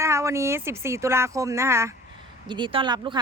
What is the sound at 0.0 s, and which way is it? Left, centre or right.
Speech, centre.